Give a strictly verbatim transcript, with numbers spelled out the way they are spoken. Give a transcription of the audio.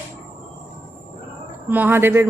মহাদেবের।